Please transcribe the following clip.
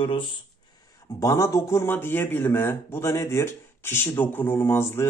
Bana dokunma diyebilme, bu da nedir? Kişi dokunulmazlığı.